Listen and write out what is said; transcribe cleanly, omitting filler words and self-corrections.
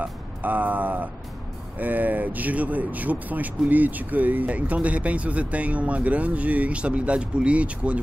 a disrupções políticas. Então, de repente, você tem uma grande instabilidade política, onde